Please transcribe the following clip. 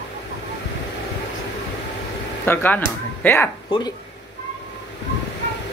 तोर का नाम है? हे फूट जी।